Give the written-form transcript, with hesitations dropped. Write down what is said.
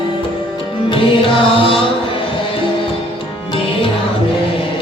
मेरा।